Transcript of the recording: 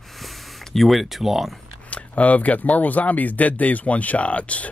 You waited too long. I've got Marvel Zombies Dead Days One Shot.